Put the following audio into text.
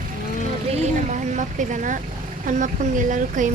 ನೋಡ್ರಿ, ಇಲ್ಲಿ ನಮ್ಮ ಹನುಮಪ್ಪ ಇದಾನ. ಹನುಮಪ್ಪಂಗೆ ಎಲ್ಲರೂ ಕೈ.